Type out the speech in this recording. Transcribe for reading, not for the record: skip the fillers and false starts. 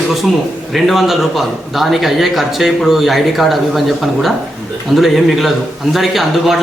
రుసుము 200 రూపాయలు. దానికి అయ్యే ఖర్చే ఇప్పుడు ఐడి కార్డు అవి ఇవి అని చెప్పని కూడా అందులో ఏం మిగలదు. అందరికీ అందుబాటులో.